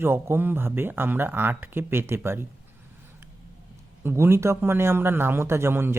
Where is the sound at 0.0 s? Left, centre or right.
Right.